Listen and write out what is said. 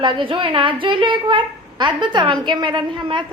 લાગે. જો એના હાથ જોઈ લો એકવાર, હાથ બતાવ આમ કેમેરાની સામે હાથ.